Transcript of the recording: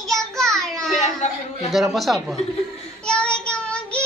Gara-gara. Gara-gara pa sapa? Ya, bikin